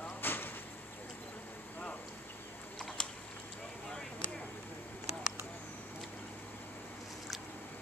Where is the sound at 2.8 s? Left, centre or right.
Centre.